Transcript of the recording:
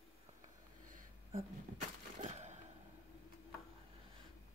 Hop.